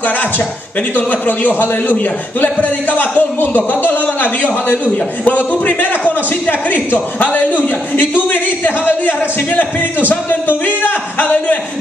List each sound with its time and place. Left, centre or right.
0.9 s a man's voice: left
7.9 s a man's voice: left